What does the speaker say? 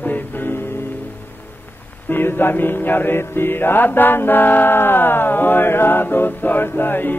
Fiz a minha retirada na hora do sol sair.